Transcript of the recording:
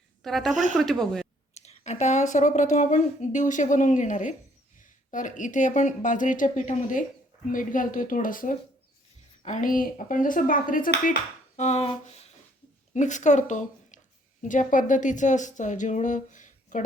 तर आता आपण कृती बघूया. आता सर्वप्रथम आपण दिवशे बनवून घेणार आहे. तर इथे आपण बाजरीच्या पिठामध्ये मीठ घालतोय थोडंसं, आणि आपण जसं भाकरीचं पीठ मिक्स करतो ज्या पद्धतीचं असतं, जेवढं.